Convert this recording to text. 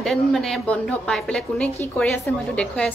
Then মানে বন্ধ পাই পেলাই কোনে কি কৰি আছে মই এইটো দেখুৱাই।